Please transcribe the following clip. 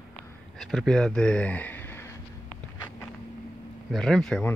Es propiedad de Renfe, bueno.